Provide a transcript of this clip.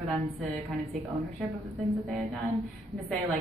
For them to kind of take ownership of the things that they had done and to say, like,